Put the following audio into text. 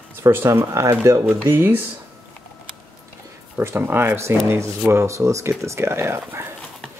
It's the first time I've dealt with these. First time I have seen these as well. So let's get this guy out.